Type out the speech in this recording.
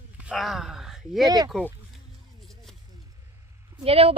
ये देखो, ये देखो।